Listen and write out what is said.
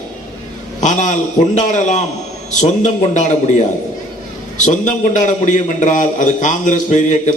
ஆனால் கொண்டாடலாம், சொந்தம் கொண்டாட முடியாது. சொந்தம் கொண்டாட முடியும் என்றால் அது காங்கிரஸ் பேரியக்க.